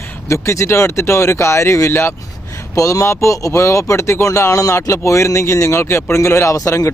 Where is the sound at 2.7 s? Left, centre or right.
Left.